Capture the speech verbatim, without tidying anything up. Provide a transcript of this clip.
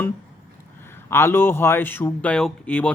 আলো হয় সুখদায়ক। এ।